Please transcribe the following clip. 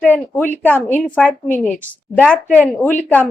train will come in 5 minutes. The train will come.